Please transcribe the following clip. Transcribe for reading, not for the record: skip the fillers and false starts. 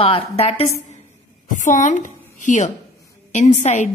That is formed here inside.